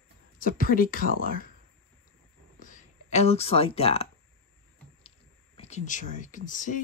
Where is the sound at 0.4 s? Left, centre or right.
Left.